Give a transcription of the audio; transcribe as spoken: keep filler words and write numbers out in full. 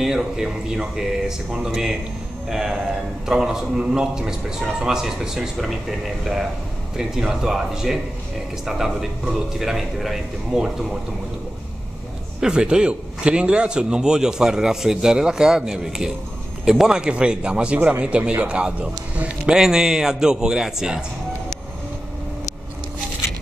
Nero, che è un vino che secondo me eh, trova una, un'ottima espressione, la sua massima espressione sicuramente nel Trentino Alto Adige, eh, che sta dando dei prodotti veramente veramente molto molto molto buoni. Perfetto, io ti ringrazio, non voglio far raffreddare la carne perché è buona anche fredda, ma sicuramente è meglio caldo. Bene, a dopo, grazie. Grazie.